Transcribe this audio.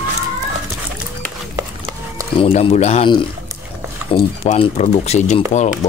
Mudah-mudahan umpan produksi jempol.